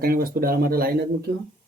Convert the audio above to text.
ત્રણ વસ્તુ દાળ માટે લાવીને જ મૂક્યું.